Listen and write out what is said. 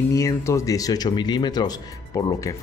518 milímetros, por lo que